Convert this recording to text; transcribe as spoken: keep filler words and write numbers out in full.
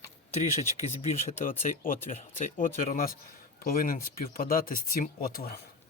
Трішечки збільшити оцей отвір. Цей отвір у нас повинен співпадати з цим отвором.